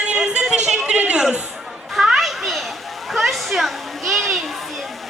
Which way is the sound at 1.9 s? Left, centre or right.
Centre.